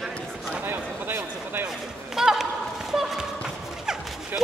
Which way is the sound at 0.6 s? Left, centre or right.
Right.